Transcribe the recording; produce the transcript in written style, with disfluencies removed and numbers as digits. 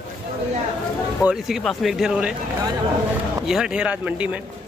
और इसी के पास में एक ढेर हो रहे। यह ढेर आज मंडी में।